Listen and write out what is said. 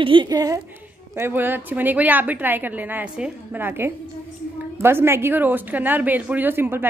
ठीक है भाई, बहुत अच्छी बनी। एक बार आप भी ट्राई कर लेना ऐसे बना के। बस मैगी को रोस्ट करना है और भेलपूरी जो सिंपल।